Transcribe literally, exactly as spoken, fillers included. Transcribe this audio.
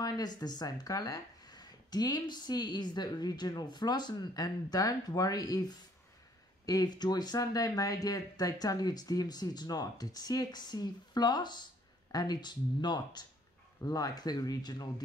Is the same color. D M C is the original floss, and, and don't worry if, if Joy Sunday made it, they tell you it's D M C, it's not. It's C X C floss, and it's not like the original